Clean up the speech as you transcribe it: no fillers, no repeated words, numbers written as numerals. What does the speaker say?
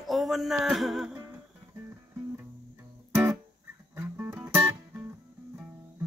Over now.